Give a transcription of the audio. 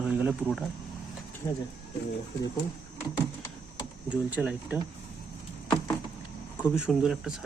হয়ে গেলে পুরোটা, ঠিক আছে। তো দেখুন জ্বলছে লাইটটা, খুবই সুন্দর একটা।